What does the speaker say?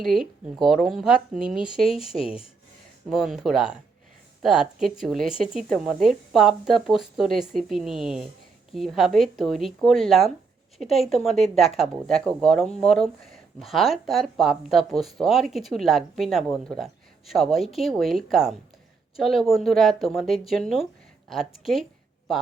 গরম ভাত নিমিষেই শেষ বন্ধুরা। তো আজকে চলে এসেছি তোমাদের পাবদা পোস্ত রেসিপি নিয়ে। কিভাবে তৈরি করলাম সেটাই তোমাদের দেখাবো। দেখো, গরম গরম ভাত আর পাবদা পোস্ত, আর কিছু লাগবে না বন্ধুরা। সবাইকে welcome. চলো বন্ধুরা, তোমাদের জন্য আজকে।